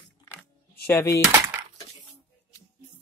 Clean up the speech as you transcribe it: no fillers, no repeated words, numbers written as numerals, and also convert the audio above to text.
Chevy.